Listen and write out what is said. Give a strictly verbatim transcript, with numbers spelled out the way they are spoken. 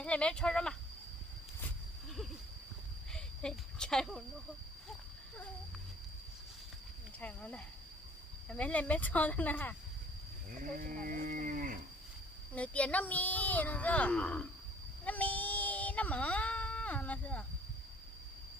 Lên mấy cho ra mà. Chạy một nó. Chạy nó này. Mấy lên mấy cho nó nè. Nửa tiền nó mi nó rồi. Nó mi nó mỏ nó rồi.